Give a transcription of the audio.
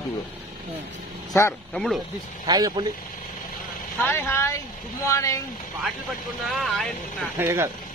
Sir తమ్ముడు hi చెప్పండి. Hi hi, good morning. Bottle పట్టుకున్నా ఆయన. ఏం కాదు.